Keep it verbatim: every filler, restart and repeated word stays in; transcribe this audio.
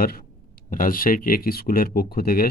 Rajshahi take স্কুলের পক্ষ থেকে।